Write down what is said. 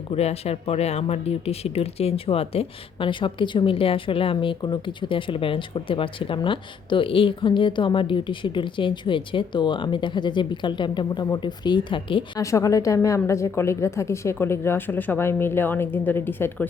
ঘুরে আসার পরে আমার duty schedule change হওয়াতে মানে সব কিছু মিলে আসলে আমি কোনো কিছুতে আসলে ব্যালেন্স করতে পারছিলাম না। তো এখন যেহেতু আমার duty schedule change হয়েছে, তো আমি দেখা যায় যে বিকাল টাইমটা মোটামুটি ফ্রি থাকি। আর সকালের টাইমে আমরা যে কলিগরা থাকি সেই কলিগরা আসলে সবাই মিলে অনেকদিন ধরে ডিসাইড করছি।